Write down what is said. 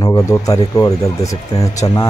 होगा 2 तारीख को। और इधर देख सकते हैं चना।